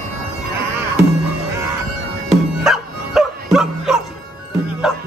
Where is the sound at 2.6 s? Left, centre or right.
Centre.